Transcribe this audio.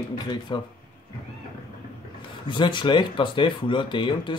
Gekriegt hab. Ist nicht schlecht, passt eh Full HD und das.